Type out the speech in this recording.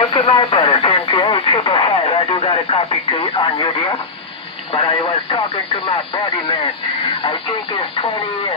Thank you, my brother. Thank you. Hey, 555, I do got a copy to you on you there. But I was talking to my buddy, man. I think it's 20 years.